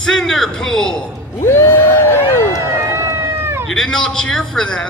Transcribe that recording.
Cinderpool! Woo! You didn't all cheer for that.